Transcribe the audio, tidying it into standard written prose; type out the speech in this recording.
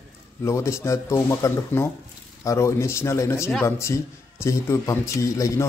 Logote sina to makan rokhno, aro ine sina laino chini bamchi, jehetu bamchi laigino.